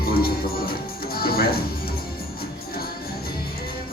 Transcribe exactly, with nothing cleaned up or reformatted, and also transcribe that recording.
दोन शब्द बोलावे, कृपया.